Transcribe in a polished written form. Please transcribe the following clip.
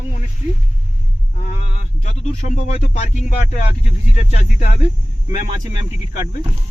Monastery যতদূর সম্ভব হয়তো পার্কিং বা কিছু ভিজিটার চার্জ দিতে হবে। ম্যাম আছে, ম্যাম টিকিট কাটবে।